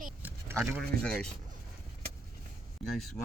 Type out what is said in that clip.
അടിപൊളി pizza guys. Guys.